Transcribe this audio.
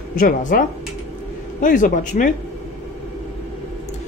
żelaza. No i zobaczmy.